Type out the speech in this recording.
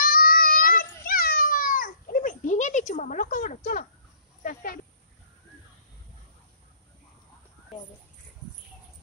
আরে ভেঙে দিচ্ছ মামা, লক্ষ্য করো। চলো সাবস্ক্রাইব।